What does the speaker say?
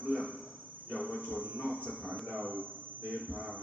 เลือกเยาวชนนอกสถานเดาเทพา